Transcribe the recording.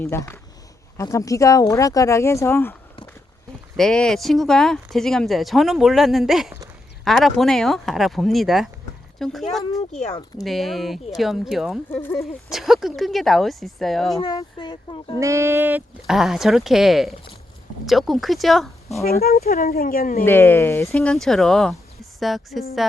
약간 비가 오락가락해서. 네, 친구가 돼지감자예요. 저는 몰랐는데 알아보네요. 알아봅니다. 좀 큰 것. 귀염귀염. 네, 귀염귀염. 조금 큰 게 나올 수 있어요. 여기 나왔어요, 큰 거. 네, 아, 저렇게 조금 크죠? 생강처럼 생겼네. 네, 생강처럼 새싹 새싹.